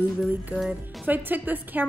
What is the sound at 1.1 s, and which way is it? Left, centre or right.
Speech, right.